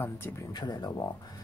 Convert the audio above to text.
摺完出嚟啦喎。